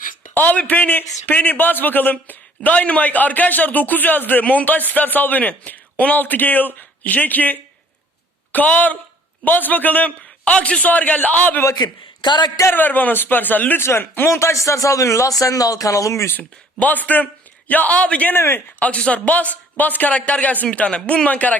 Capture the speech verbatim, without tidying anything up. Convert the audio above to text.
Abi Penny, Penny bas bakalım. Dynamike arkadaşlar dokuz yazdı. Montaj Star sal beni. on altı Gale, Jackie, Carl, bas bakalım. Aksesuar geldi. Abi bakın. Karakter ver bana Supercell lütfen. Montaj Star sal beni. Last sen de al, kanalım büyüsün. Bastım. Ya abi gene mi? Aksesuar bas. Bas, karakter gelsin bir tane. Bundan karakter.